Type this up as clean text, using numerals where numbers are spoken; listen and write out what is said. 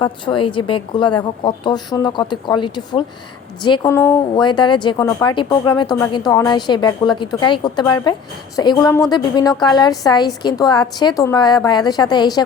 পাচ্ছ এই যে ব্যাগগুলো দেখো কত সুন্দর, কত কোয়ালিটিফুল। যে কোনো ওয়েদারে, যে কোনো পার্টি প্রোগ্রামে তোমরা কিন্তু অনায়াসে এই ব্যাগগুলো কিন্তু ক্যারি করতে পারবে। সো এগুলোর মধ্যে বিভিন্ন কালার, সাইজ কিন্তু আছে। তোমরা ভাইয়াদের সাথে এসে।